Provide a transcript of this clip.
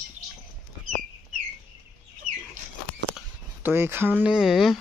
তো এখানে।